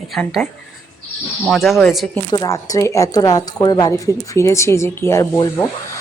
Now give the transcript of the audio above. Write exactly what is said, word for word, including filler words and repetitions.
এখানটায় মজা হয়েছে, কিন্তু রাত্রে এত রাত করে বাড়ি ফিরেছি যে কি আর বলবো।